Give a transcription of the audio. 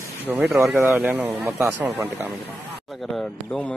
இப்போ metre work ஏதாவது இல்லையான்னு உங்களுக்கு மொத்தம் அசம்பிள் பண்ணிட்டு காமிக்கிறேன். இருக்கிற டூமு.